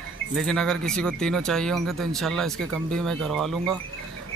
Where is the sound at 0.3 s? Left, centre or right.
Centre.